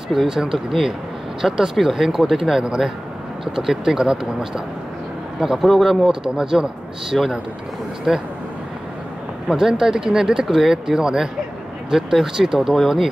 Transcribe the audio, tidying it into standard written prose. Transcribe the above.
スピード優先の時にシャッタースピード変更できないのがね、ちょっと欠点かなと思いました。なんかプログラムオートと同じような仕様になるといったところですね。まあ、全体的にね、出てくる絵っていうのはね、ZFC と同様に。